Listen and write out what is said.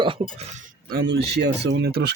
А ну ще вони трошки.